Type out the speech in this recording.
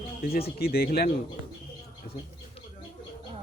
এই যে এসে কি দেখলেন এসে?